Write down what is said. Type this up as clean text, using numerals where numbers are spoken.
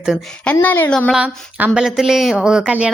എന്നാലേ ഉള്ളൂ നമ്മളാ അമ്പലത്തിൽ കല്യാണം.